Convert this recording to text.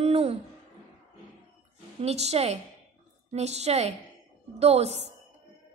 Nu, निश्चय, निश्चय, दोष।